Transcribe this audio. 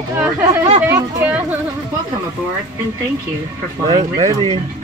Thank you. Welcome aboard and thank you for flying with Delta.